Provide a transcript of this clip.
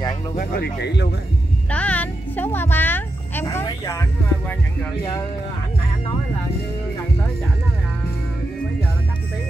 Nhận luôn á, có địa chỉ luôn á. Đó anh, số 33. Em có mấy giờ anh qua nhận được? Bây giờ ảnh nãy anh nói là như gần tới sảnh đó là như mấy giờ là cách tiếng.